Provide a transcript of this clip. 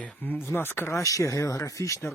В нас краще географічне.